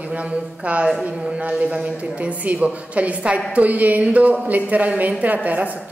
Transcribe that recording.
Di una mucca in un allevamento intensivo, cioè gli stai togliendo letteralmente la terra sotto.